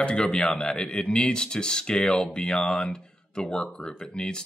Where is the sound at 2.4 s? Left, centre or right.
Centre.